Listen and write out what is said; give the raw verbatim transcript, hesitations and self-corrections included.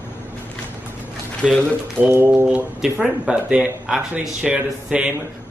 They look all different, but they actually share the same.